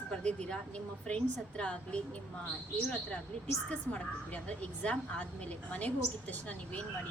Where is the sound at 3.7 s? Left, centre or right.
Left.